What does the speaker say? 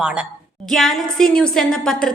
Galaxy news എന്ന.